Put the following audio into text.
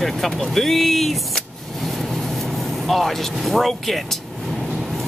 Got a couple of these. Oh, I just broke it.